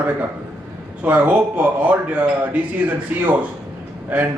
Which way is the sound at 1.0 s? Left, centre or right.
Centre.